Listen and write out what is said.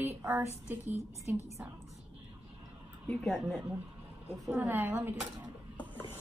Or sticky stinky socks. You've gotten that one before. I know. Let me do it again.